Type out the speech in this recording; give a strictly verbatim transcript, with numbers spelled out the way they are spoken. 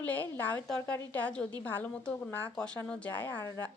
লাউয়ের তরকারিটা যদি ভালো মতো না কষানো যায় আর।